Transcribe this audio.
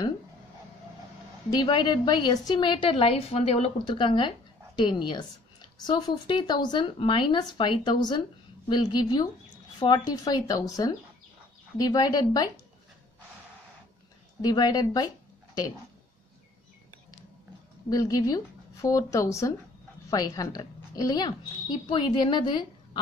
Divided by estimated life வந்து எவ்வளோ கொடுத்துருக்காங்க? 10 years. So 50,000 minus 5,000 will give you 45,000 divided by 10 will give you 4500, இல்லையா? இப்போ இது என்னது?